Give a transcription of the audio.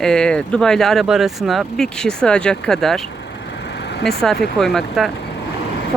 Dubai ile araba arasına bir kişi sığacak kadar mesafe koymakta.